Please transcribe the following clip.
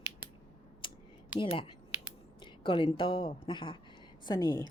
นี่แหละ โกเลนโตนะคะเสน่ห์